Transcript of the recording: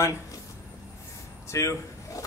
1, 2.